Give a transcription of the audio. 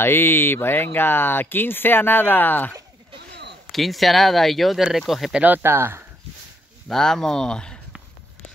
Ahí, venga, 15 a nada. 15 a nada y yo de recoge pelota. Vamos.